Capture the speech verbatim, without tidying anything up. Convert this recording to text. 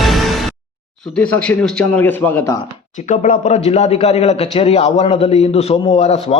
ಸುದ್ದಿಸಾಕ್ಷಿ news ಚಾನೆಲ್ಗೆ ಸ್ವಾಗತ. ಚಿಕ್ಕಬಳ್ಳಾಪುರ ಜಿಲ್ಲಾಧಿಕಾರಿಗಳ ಕಚೇರಿಯ ಆವರಣದಲ್ಲಿ ಇಂದು ಸೋಮವಾರ.